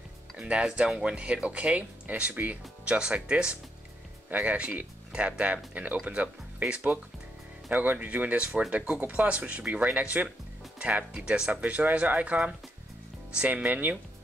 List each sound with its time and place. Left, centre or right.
0.4 s speech: centre
2.8 s speech: centre
7.7 s speech: right